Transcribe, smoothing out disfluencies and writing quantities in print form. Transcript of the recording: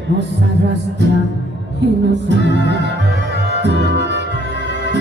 Nos arrastra y nos.